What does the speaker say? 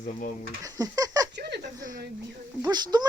За мамою. Чого вони так за мною бігають? Бо ж думаю,